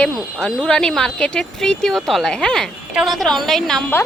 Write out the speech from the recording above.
নুরানি মার্কেটের তৃতীয় তলায়। হ্যাঁ, এটা ওনাদের অনলাইন নাম্বার।